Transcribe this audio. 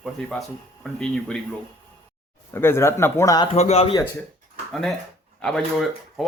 પછી પાછું કન્ટિન્યુ કરી બ્લોગ. ગાઈઝ, રાતના 7:45 વાગે આવ્યા છે અને આ બાજુ હવે.